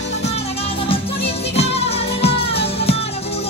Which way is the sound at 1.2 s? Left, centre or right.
Centre.